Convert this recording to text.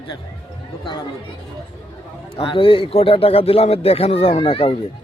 দোতলার মধ্যে। আপনার এই কয়টা টাকা দিলাম, এর দেখানো যাবে না কাউকে।